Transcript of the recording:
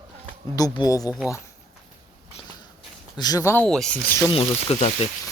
Дубового. Жива осінь, що можу сказати.